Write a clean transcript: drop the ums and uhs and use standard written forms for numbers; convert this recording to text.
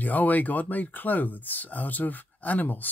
Yahweh God made clothes out of animal